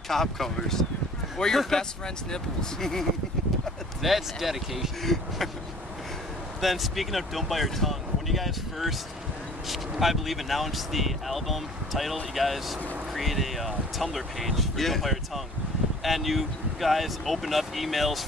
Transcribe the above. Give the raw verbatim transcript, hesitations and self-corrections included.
Cop covers. Or your best friend's nipples. That's dedication. Then speaking of Don't Bite Your Tongue, when you guys first, I believe, announced the album title, you guys created a uh, Tumblr page for Yeah. Don't Bite Your Tongue, and you guys opened up emails.